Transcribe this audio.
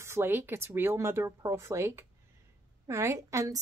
Flake. It's real mother of pearl flake. All right. And